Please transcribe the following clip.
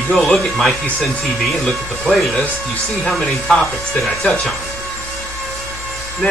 You go look at Mikeyson TV and look at the playlist, you see how many topics that I touch on.